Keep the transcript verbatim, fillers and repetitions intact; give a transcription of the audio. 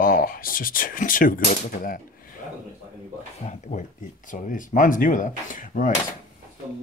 Oh, it's just too, too good. Look at that. What happens when it's like a new bike? Wait, it sort of is. Mine's newer though. Right.